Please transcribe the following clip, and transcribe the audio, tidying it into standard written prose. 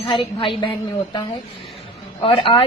हर एक भाई बहन में होता है। और आज।